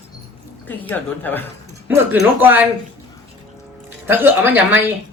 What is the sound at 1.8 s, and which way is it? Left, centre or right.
Speech, centre.